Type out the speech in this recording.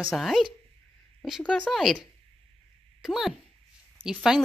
Outside? We should go outside. Come on. You finally.